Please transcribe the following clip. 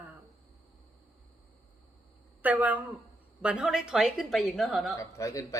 แต่ว่าบัดเฮาได้ถอยขึ้นไปอีกเนาะเฒ่าเนาะ ครับ ถอยขึ้นไป